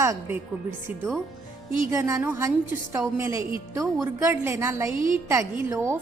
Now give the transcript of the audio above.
ಆಗಬೇಕು ಬಿಡಿಸಿದ್ದು. ಈಗ ನಾನು ಹಂಚು ಸ್ಟವ್ ಮೇಲೆ ಇಟ್ಟು ಹುರ್ಗಡ್ಲೆನ ಲೈಟಾಗಿ ಲೋ.